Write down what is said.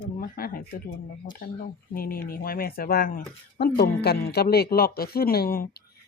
มาหาให้ตะดวนแล้วบ่ทันลงนี่นี่นี่หวยแม่สว่างนี่ มันตรงกันกับเลขล็อกก็คือ1